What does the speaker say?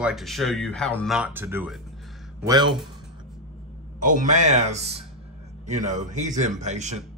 Like to show you how not to do it. Well, old Maz, you know, he's impatient.